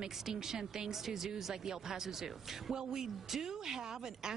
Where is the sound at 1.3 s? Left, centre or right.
Right.